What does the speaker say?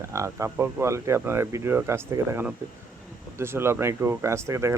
আর কাপড় কোয়ালিটি আপনার ভিডিওর কাছ থেকে দেখানোর উদ্দেশ্য হলো আপনার একটু কাছ থেকে দেখা।